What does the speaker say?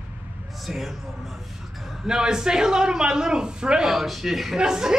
Say hello, motherfucker. No, it's say hello to my little friend. Oh shit.